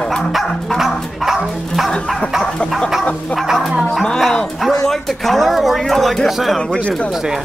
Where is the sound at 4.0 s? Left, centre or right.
Centre.